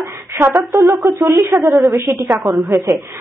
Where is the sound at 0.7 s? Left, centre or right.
Right.